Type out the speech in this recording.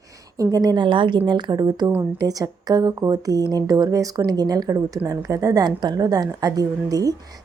ఇంకా నేను అలా గిన్నెలు కడుగుతూ ఉంటే చక్కగా కోతి, నేను డోర్ వేసుకొని గిన్నెలు కడుగుతున్నాను కదా, దాని పనిలో అది ఉంది.